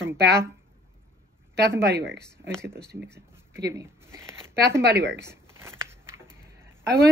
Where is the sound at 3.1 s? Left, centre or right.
Centre.